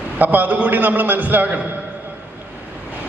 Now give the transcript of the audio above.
അപ്പം അതുകൂടി നമ്മൾ മനസ്സിലാക്കണം.